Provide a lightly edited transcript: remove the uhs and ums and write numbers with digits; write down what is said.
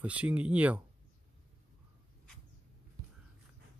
Phải suy nghĩ nhiều.